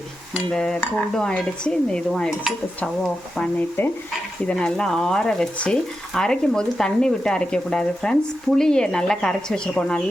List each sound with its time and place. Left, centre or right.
0.5 s speech: centre
3.8 s stir: left
4.6 s speech: centre